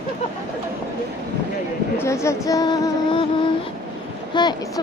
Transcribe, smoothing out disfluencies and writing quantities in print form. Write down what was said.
じゃじゃじゃーん。はい。